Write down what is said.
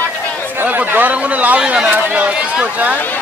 దూరంగా లావు అసలు తీసుకోవచ్చా?